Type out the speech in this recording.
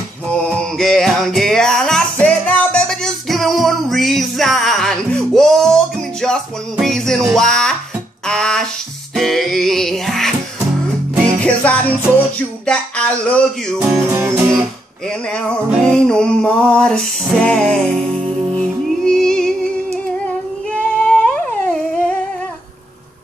Oh, yeah, yeah. And I said, now, baby, just give me one reason. Whoa, give me just one reason why I should stay. Because I done told you that I love you, and there ain't no more to say. Yeah.